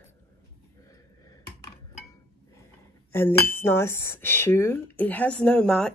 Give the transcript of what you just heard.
And this nice shoe. It has no